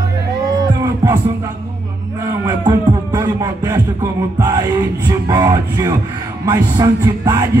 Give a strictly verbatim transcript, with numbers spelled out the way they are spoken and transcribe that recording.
Então eu posso andar nua? Não, é com pudor e modéstia, como está aí em Timóteo. Mas santidade.